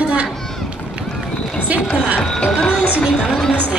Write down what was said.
田、センター岡林に代わりまして。